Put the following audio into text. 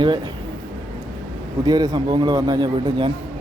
പുതിയൊരു സംഭവങ്ങൾ വന്നു കഴിഞ്ഞാൽ വീണ്ടും ഞാൻ.